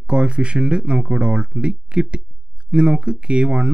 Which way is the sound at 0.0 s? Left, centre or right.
Right.